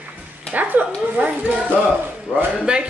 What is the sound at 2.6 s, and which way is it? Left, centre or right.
Speech, centre.